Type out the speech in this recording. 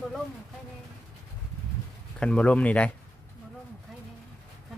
ບໍ່ລົມໄຄແນ່. ຄັນບໍ່ລົມນີ້ໄດ໋. ບໍ່ລົມໄຄແນ່ ຄັ